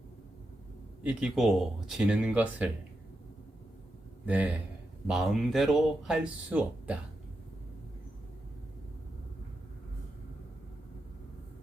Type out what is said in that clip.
이기고 지는 것을 내 마음대로 할 수 없다.